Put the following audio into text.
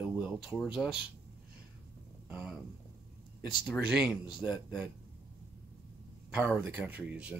Ill will towards us. It's the regimes that power the countries.